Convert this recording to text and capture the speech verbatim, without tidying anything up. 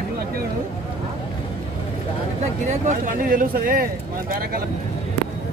మంది తెలుస్తుంది మన బేరకాల.